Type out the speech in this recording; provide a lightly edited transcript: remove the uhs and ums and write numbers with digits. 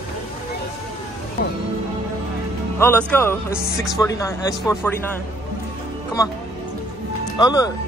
Oh, let's go. It's 6:49. It's 4:49. Come on. Oh, look.